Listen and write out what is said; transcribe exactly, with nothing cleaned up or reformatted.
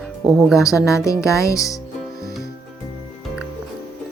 Uhugasan natin, guys.